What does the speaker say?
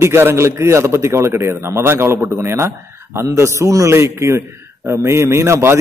வண்டிக்காரங்களுக்கு அதை பத்தி கவலை கிடையாது, நம்ம தான் கவலைப்பட்டுக்கணும். ஏன்னா அந்த சூழ்நிலைக்கு மெயினா.